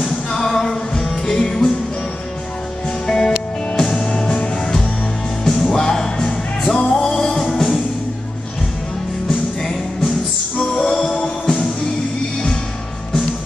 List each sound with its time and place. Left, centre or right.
0.0 s music: centre
3.1 s music: centre
9.3 s music: centre